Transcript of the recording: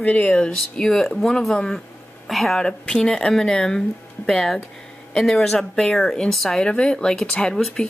Videos, one of them had a peanut M&M bag, and there was a bear inside of it, like its head was peeking.